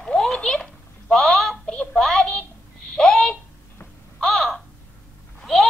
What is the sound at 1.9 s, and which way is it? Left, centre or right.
Child singing, centre.